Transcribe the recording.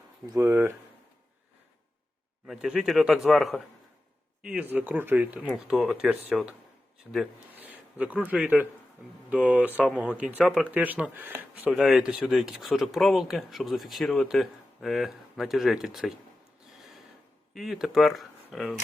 В натяжитель отак зверху. І закручуєте, ну, в то отверстие от сюди. Закручуєте до самого кінця практично, вставляєте сюди якийсь кусочок проволоки, щоб зафіксувати натяжитель цей. І тепер.